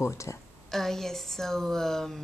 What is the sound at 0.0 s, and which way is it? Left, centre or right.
Speech, left.